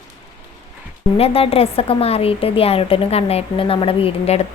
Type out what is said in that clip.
പിന്നെ അതാ ഡ്രസ്സൊക്കെ മാറിയിട്ട് ധ്യാനൂട്ടനും കണ്ണേട്ടനും നമ്മുടെ വീടിന്റെ അടുത്ത്.